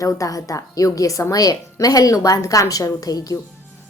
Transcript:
ધરાવતા હતા. યોગ્ય સમયે મહેલનું બાંધકામ શરૂ થઈ ગયું.